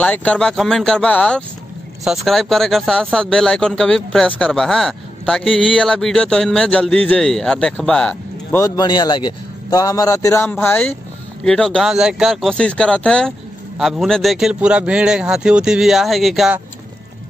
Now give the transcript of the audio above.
Like करबा, comment करबा और सब्सक्राइब करे के साथ साथ बेल आइकन का भी प्रेस करबा, हाँ, ताकि ये वाला वीडियो तो इनमें जल्दी जाए और देखबा, बहुत बढ़िया लगे। तो हमारा रतिराम भाई ये गांव जाकर कोशिश करत है। अब उन्हें देखिल पूरा भीड़ है, हाथी उथी भी आ है कि का।